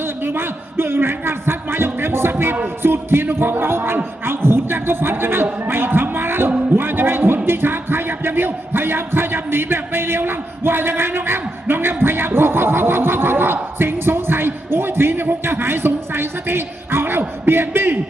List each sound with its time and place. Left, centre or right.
0.0 s a man's voice: right
6.7 s a sound: right
7.4 s speech: right